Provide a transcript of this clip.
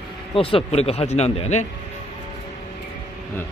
おそらくこれが端なんだよね。うん。